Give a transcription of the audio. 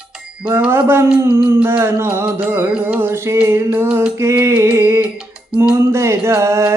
ಭವಬಂಧನದೊಳು ಸಿಲುಕಿ ಮುಂದೆ.